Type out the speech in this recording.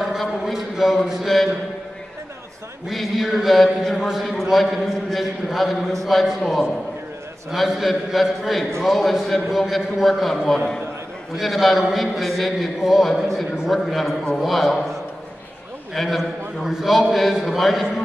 A couple of weeks ago and said, we hear that the university would like a new tradition of having a new fight song. And I said, that's great. Well, they said, we'll get to work on one. Within about a week, they gave me a call. I think they've been working on it for a while. And the result is the Mighty